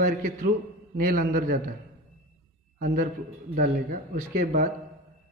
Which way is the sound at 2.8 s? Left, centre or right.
Right.